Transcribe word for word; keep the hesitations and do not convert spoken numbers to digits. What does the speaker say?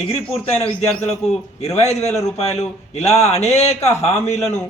Degree పూర్తయిన విద్యార్థులకు ఇరవై ఐదు వేల రూపాయలు, ఇలా అనేక హామీలను.